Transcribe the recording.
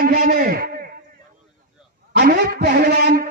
संख्या में अनूप पहलवान।